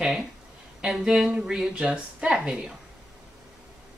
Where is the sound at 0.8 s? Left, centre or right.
Centre.